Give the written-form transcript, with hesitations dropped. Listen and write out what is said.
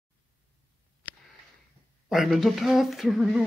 I'm in the bathroom.